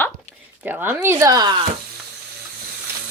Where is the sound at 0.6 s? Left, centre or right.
Right.